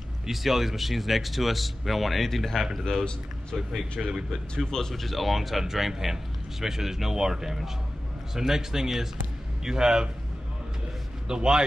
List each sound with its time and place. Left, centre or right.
0.3 s speech: centre
2.3 s speech: centre
3.5 s speech: centre
4.0 s a man's voice: right
4.6 s speech: centre
4.9 s a man's voice: centre
11.2 s a man's voice: right